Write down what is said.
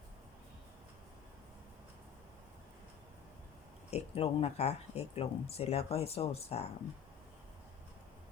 X ลงนะคะ X ลงเสร็จแล้วก็ให้โซ่3